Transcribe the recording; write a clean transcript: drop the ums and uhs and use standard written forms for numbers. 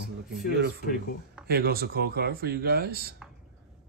Looking beautiful. Pretty cool. Here goes the code card for you guys.